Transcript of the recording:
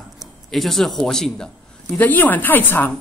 也就是活性的。你的腋环太长。